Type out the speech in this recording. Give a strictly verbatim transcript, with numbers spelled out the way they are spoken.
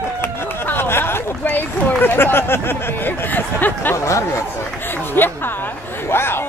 Wow, that was way cooler than I thought it was going to be. A lot louder than I thought. Yeah. Wow.